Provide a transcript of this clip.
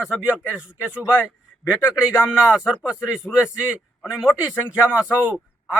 સભ્ય કેશુભાઈ, ભેટકડી ગામના સરપંચ શ્રી સુરેશજી અને મોટી સંખ્યામાં સૌ.